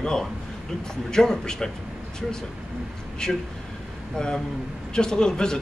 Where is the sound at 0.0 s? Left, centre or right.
Centre.